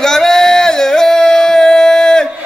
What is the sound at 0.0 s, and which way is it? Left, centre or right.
Music, centre.